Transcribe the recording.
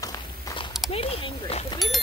Maybe angry, because maybe